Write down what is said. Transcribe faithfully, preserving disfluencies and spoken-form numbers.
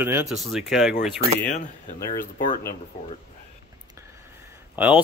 This is a category three N, and there is the part number for it. I also